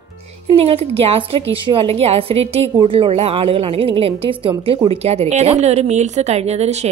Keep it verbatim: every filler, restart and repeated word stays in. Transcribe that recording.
ഇനി നിങ്ങൾക്ക് gastric issue അല്ലെങ്കിൽ ആസിഡിറ്റി കൂടുതലുള്ള ആളുകളാണെങ്കിൽ നിങ്ങൾ എംപ്റ്റി സ്റ്റൊമക്കിൽ കുടിക്കാതിരിക്കുക. ഏതെങ്കിലും ഒരു മീൽസ് കഴിഞ്ഞതിന്.